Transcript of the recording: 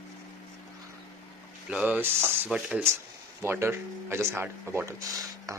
Plus what else? Water. I just had a bottle.